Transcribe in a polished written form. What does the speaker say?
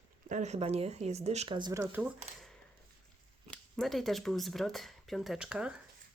Ale chyba nie, jest dyszka zwrotu. Na tej też był zwrot, piąteczka.